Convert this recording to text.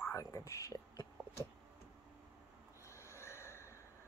I don't give a shit.